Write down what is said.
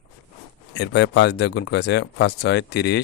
এরপরে 5 দিয়ে গুণ করেছে 5 6 30।